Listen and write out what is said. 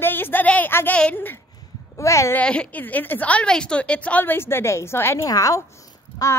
Today is the day again. Well, it's always the day. So anyhow,